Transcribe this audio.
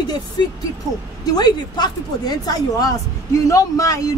You dey feed people, the way you dey pack people dey enter your house, you no mind, you.